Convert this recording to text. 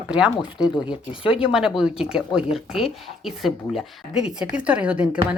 Прямо сюди до огірків. Сьогодні в мене будуть тільки огірки і цибуля. Дивіться, 1,5 годинки в мене.